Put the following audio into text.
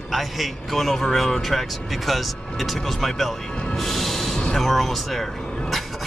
I hate going over railroad tracks because it tickles my belly. And we're almost there.